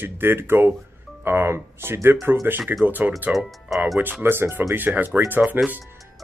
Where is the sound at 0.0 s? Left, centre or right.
Right.